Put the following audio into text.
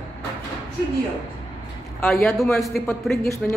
Что делать? А я думаю, если ты подпрыгнешь на нем.